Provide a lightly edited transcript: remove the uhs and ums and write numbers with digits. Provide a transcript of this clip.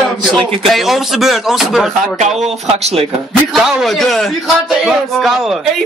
Slik ik het Hey, om de beurt, om de beurt. Ga ik kauwen of ga ik slikken? Kauwen, de. Wie gaat er eerst? Kauwen.